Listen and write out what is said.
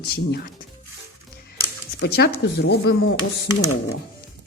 Рученят. Спочатку зробимо основу.